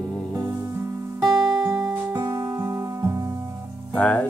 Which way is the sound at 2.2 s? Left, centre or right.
Right.